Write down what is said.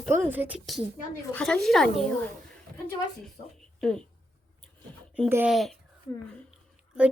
이거는 솔직히 야, 근데 이거 화장실 아니에요? 편집할 수 있어? 응. 근데 응.